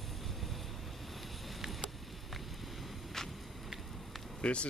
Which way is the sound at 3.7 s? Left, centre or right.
Centre.